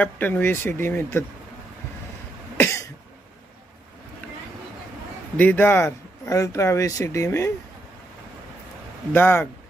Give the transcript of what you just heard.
Captain VCD में दीदार, ultra VCD में दाग।